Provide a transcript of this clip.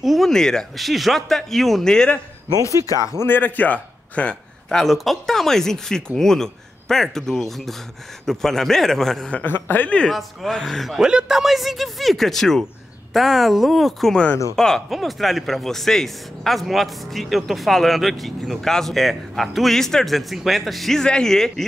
O Uneira, XJ e Uneira vão ficar. Uneira aqui, ó. Tá louco. Olha o tamanhozinho que fica o Uno perto do Panamera, mano. Olha ali. Mascote, pai. Olha o tamanhozinho que fica, tio. Tá louco, mano. Ó, vou mostrar ali pra vocês as motos que eu tô falando aqui, que no caso é a Twister 250 XRE e